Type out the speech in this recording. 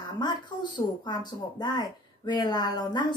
ามารถเข้าสู่ความสงบได้ เวลาเรานั่ง